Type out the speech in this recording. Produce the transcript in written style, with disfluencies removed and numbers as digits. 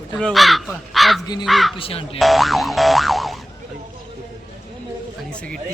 कुरळवाडी Panchgani road पशी आणले आणि सगळी.